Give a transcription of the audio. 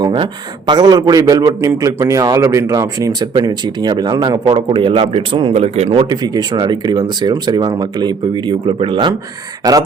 பக்கத்தில் இருக்கக்கூடிய பெல் பட்டனையும் கிளிக் பண்ணி ஆல் அப்படின்ற ஆப்ஷனையும் செட் பண்ணி வச்சுக்கிட்டீங்க அப்படின்னா நாங்கள் போடக்கூடிய எல்லா அப்டேட்ஸும் உங்களுக்கு நோட்டிஃபிகேஷன் அடிக்கடி வந்து சேரும். சரி வாங்க மக்களை, இப்போ வீடியோக்குள்ளே போயிடலாம்.